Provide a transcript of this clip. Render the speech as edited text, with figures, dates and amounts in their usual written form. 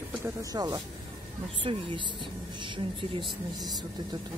Подорожало, но все есть. Что интересно, здесь вот этот вот.